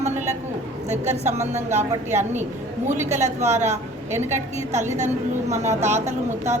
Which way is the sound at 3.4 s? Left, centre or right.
Right.